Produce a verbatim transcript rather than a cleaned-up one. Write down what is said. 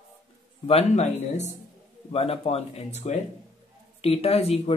one minus one upon n square, theta is equal.